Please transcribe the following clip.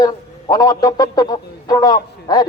গণমাধ্যম তথ্যপূর্ণ। হ্যাঁ।